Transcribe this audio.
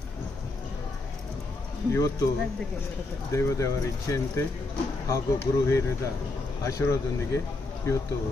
ಇವತ್ತು ದೈವದೇವರ ಇಚ್ಛೆಯಂತೆ ಹಾಗೂ ಗುರು ಹಿರಿಯರ ಆಶೀರ್ವಾದದೊಂದಿಗೆ ಇವತ್ತು.